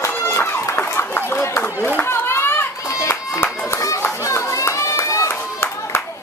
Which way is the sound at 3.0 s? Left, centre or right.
Left.